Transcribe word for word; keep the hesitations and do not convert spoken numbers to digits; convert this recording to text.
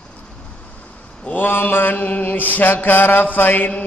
ومن شكر فإن.